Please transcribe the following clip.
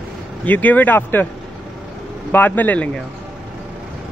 You give it after, बाद में ले लेंगे हम।